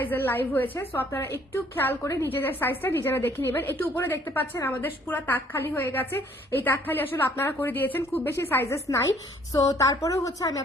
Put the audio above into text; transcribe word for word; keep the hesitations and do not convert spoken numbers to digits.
সাইজের লাইভ হয়েছে। সো আপনারা একটু খেয়াল করে নিজেদের সাইজটা নিজেরা দেখে নেবেন। একটু উপরে দেখতে পাচ্ছেন আমাদের পুরো তাক খালি হয়ে গেছে। এই তাক খালি আসলে আপনারা করে দিয়েছেন, খুব বেশি সাইজেস নাই। সো তারপরেও হচ্ছে আমি।